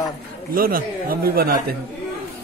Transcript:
लो ना, हम भी बनाते हैं।